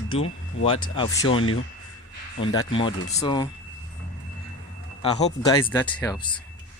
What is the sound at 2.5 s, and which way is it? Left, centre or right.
Speech, centre.